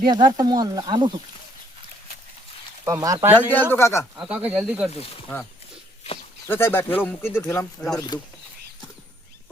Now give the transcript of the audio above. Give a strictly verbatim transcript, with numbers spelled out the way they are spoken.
બે હજાર તો હું આલું છું. પણ માર પાસે જલ્દી હાલ તો કાકા. હા કાકા, જલ્દી કરજો. હા તો સાહેબ, આ ઠેલો મૂકી દો, ઠેલામાં અંદર બધું.